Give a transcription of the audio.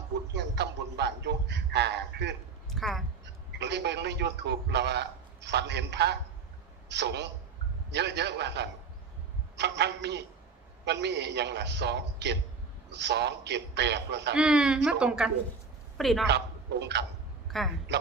บุญเฮียนทำบุญบ้านอยู่ห้าคืน ค่ะ เลยเบิ่งใน YouTube แล้วว่าฝันเห็นพระสงฆ์เยอะๆว่าซั่น มันมีหยังล่ะ 278 ว่าซั่น มาตรงกันพอดีเนาะ ครับ ตรงกัน ค่ะ แล้ว